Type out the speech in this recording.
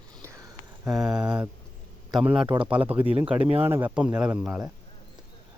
தமிழ்நாட்டோட பல பகுதியிலும் கடுமையான வெப்பம் நிலவுறதுனால.